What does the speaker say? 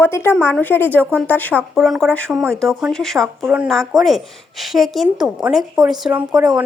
প্রতিটা মানুষেরই যখন তার শখ পূরণ করার সময়, তখন সে শখ পূরণ না করে সে কিন্তু অনেক পরিশ্রম করে।